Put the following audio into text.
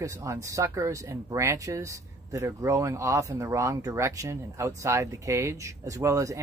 On suckers and branches that are growing off in the wrong direction and outside the cage, as well as